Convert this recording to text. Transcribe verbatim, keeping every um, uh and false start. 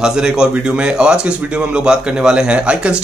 हाजिर है एक और वीडियो में। अब आज के इस वीडियो में हम लोग बात करने वाले हैं आइकन।